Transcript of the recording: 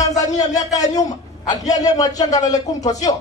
Tanzania miaka ya nyuma, aliye aliyemwachia Ngalale Kumtwa, sio?